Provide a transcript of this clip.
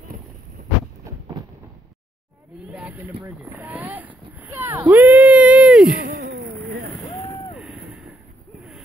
Lean back into Bridget. Set, go. Whee!